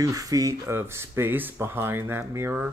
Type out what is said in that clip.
2 feet of space behind that mirror.